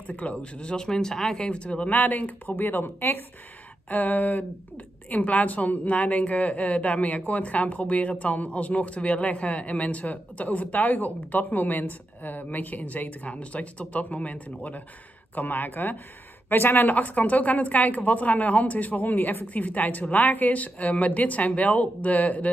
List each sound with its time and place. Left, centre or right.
0.0 s a woman's voice: left
2.5 s a woman's voice: left